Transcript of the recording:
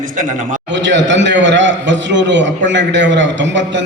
ನನ್ನ ಪೂಜ್ಯ ತಂದೆಯವರ ಬಸ್ರೂರು ಅಪ್ಪಣ್ಣಗಡೆಯವರ 90.